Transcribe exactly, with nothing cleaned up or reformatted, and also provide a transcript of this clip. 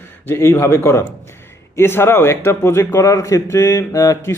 যে এইভাবে করার। এছাড়াও একটা প্রজেক্ট করার ক্ষেত্রে কি।